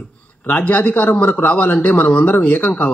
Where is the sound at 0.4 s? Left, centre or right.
Left.